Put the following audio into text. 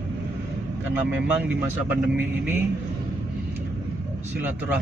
Karena memang di masa pandemi ini silaturahmi.